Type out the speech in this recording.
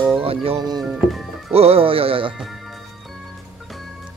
안녕. 어야야야야.